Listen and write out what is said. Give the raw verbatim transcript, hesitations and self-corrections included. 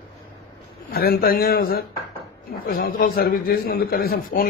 మరింత అన్యాయం సార్. ముప్పై సంవత్సరాలు సర్వీస్ చేసినందుకు కనీసం ఫోన్.